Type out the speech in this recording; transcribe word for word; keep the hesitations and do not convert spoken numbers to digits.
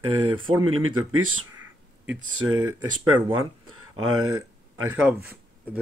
A four millimeter piece. It's a, a spare one. I, I have